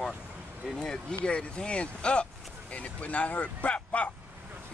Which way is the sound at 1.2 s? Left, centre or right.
Left.